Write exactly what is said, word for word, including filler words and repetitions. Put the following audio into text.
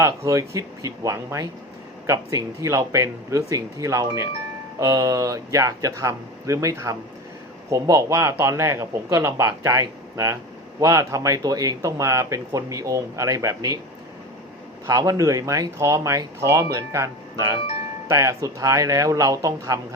เคยคิดผิดหวังไหม กับสิ่งที่เราเป็นหรือสิ่งที่เราเนี่ยเอออยากจะทำหรือไม่ทำ ผมบอกว่าตอนแรกอะผมก็ลำบากใจนะว่าทำไมตัวเองต้องมาเป็นคนมีองค์อะไรแบบนี้ ถามว่าเหนื่อยไหมท้อไหมท้อเหมือนกันนะแต่สุดท้ายแล้วเราต้องทำ